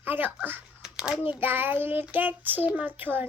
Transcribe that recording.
아니, 언니 날개 치마.